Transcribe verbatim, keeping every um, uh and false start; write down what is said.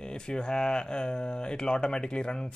If you have, uh, it will automatically run.